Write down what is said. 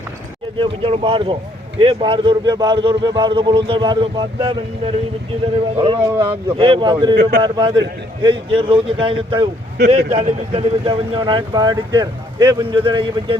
ચલો 1200, એ 1200 રૂપિયા, 1200 રૂપિયા, 1200 બોલો અંદર, 1200, 5, 10, 15, 20, 25, 30, એ 35, 12, 35, એ 1300 સુધી કાંઈ નથી થયું. એ 40, 45, 50, 55, 60, 62, 70, એ 75, 80, 85.